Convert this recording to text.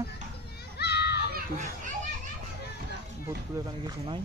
ভূত এখানে কিছু নাই।